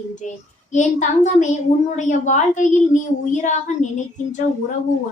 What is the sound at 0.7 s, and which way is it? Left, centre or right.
A woman's voice, left.